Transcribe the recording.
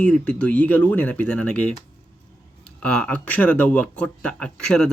ಕಣ್ಣೀರಿಟ್ಟಿದ್ದು ಈಗಲೂ ನೆನಪಿದೆ ನನಗೆ. ಆ ಅಕ್ಷರದವ್ವ ಕೊಟ್ಟ ಅಕ್ಷರದ.